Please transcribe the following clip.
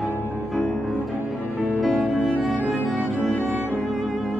(no speech)